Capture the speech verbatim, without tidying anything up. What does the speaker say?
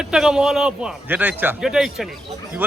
টাকা মহালয়া উপহার। যেটা ইচ্ছা। যেটা ইচ্ছা নেই। কি।